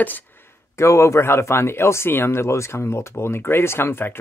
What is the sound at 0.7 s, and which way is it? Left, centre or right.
Speech, left.